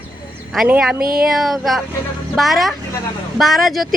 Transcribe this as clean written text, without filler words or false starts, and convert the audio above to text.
आणि आम्ही 12 12 ज्योती.